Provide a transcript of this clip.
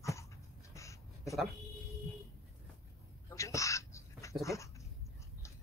203, 203.